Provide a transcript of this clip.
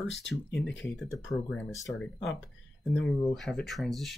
First to indicate that the program is starting up, and then we will have it transition.